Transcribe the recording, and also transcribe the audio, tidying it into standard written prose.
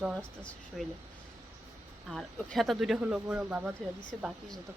জ্বর আসতেছে শরীরে। আর খেতা দুইটা হলো বড় বাবা ধুয়ে দিছে, বাকি যত।